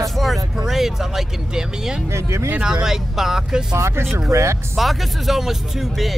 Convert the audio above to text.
As far as parades, I like Endymion. And I like Bacchus. Bacchus and cool. Rex. Bacchus is almost too big.